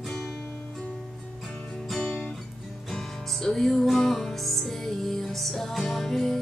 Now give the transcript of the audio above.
So you wanna say you're sorry?